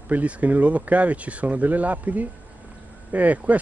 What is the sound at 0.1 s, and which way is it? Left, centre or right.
Speech, right.